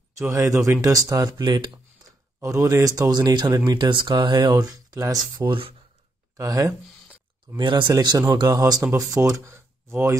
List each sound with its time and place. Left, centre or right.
0.3 s speech: right
1.4 s speech: right
2.4 s speech: right
3.6 s speech: right
5.4 s speech: right
7.5 s speech: right
8.0 s speech: right
8.5 s speech: right